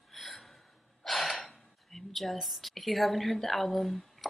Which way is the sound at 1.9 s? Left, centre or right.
Centre.